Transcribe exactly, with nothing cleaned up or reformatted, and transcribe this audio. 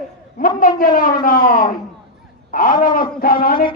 ముందంజలో ఉన్నాయి. ఆరవ స్థానానికి.